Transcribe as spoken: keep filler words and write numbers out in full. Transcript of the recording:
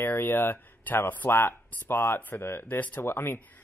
Area, to have a flat spot for the this to what I mean.